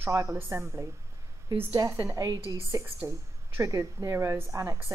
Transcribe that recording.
Tribal assembly, whose death in AD 60 triggered Nero's